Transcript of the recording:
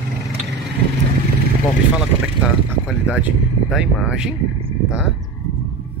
Bom, me fala como é que tá a qualidade da imagem, tá?